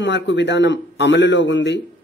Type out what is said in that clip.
Mark విధానం అమలులో ఉంది.